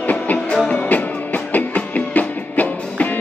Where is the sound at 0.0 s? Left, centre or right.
Left.